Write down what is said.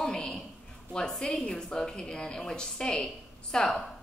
Me what city he was located in and which state. So,